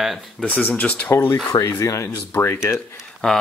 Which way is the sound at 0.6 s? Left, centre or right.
Left.